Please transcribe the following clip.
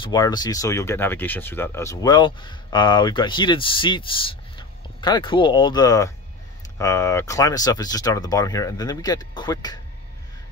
Wirelessly, so you'll get navigation through that as well. We've got heated seats. Kind of cool, all the climate stuff is just down at the bottom here. And then we get quick